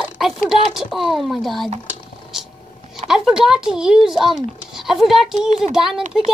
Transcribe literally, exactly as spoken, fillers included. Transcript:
I forgot to, oh my god. I forgot to use, um, I forgot to use a diamond pickaxe.